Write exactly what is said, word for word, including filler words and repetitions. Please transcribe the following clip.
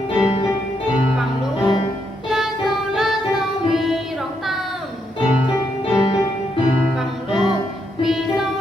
ฟังลูกลาโซลาโซมีร้องตาม ฟังลูกมีโซ